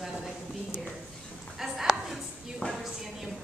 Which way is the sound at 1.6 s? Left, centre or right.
Centre.